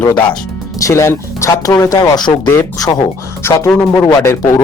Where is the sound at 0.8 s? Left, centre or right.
Left.